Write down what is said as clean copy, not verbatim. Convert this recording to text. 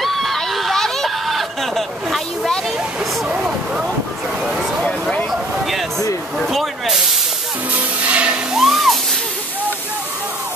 Are you ready? Are you ready? You guys ready? Yes. Born ready.